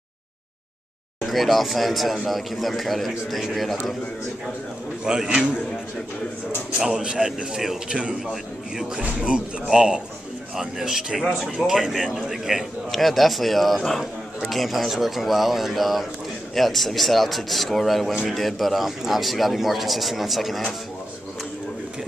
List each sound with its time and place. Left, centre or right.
1.2 s a man's voice: centre
5.0 s speech: centre
6.8 s a man's voice: centre